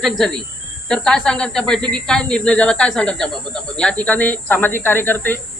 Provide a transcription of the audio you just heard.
बैठक झाली, तर काय सांगाल, त्या बैठकीत काय निर्णय झाला, काय सांगाल त्याबाबत आपण? या ठिकाणी सामाजिक कार्यकर्ते.